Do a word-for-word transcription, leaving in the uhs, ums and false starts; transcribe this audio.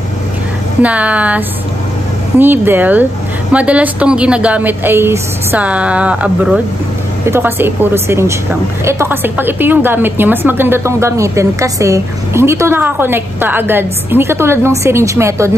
Na needle. Madalas tong ginagamit ay sa abroad. Ito kasi ay puro syringe lang. Ito kasi, pag ito yung gamit nyo, mas maganda tong gamitin kasi hindi to nakakonekta agad. Hindi katulad ng syringe method.